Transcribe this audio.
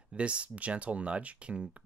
This gentle nudge can